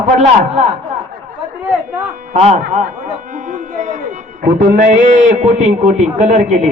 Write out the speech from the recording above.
पडला. पत्रे आहेत ना? हा. म्हणजे कुठून गेलेले? कुठून नाही, coating coating colour केली.